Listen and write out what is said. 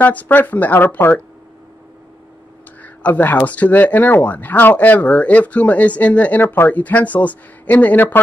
Not spread from the outer part of the house to the inner one. However, if Tumah is in the inner part, utensils in the inner part